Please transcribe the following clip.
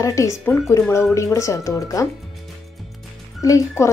അര ടീസ്പൂൺ കുരുമുളക് പൊടിയും കൂടെ ചേർത്ത് കൊടുക്കാം. ഇതിലേക്ക്.